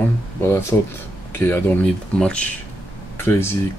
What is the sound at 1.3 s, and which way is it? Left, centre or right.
Speech, centre.